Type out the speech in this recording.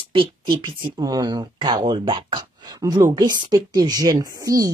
Respekte pitit moun Carole Bak. M vle w respekte jèn fi.